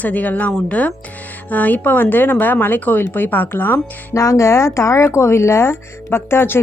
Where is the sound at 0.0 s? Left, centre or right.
Left.